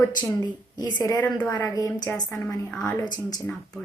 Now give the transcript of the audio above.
వచ్చింది, ఈ శరీరం ద్వారా ఏం చేస్తానమని ఆలోచించినప్పుడు.